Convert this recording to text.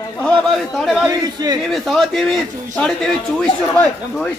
22.25, 22.5, 23, 23.5, 23.5, 2400 रुपये, 24.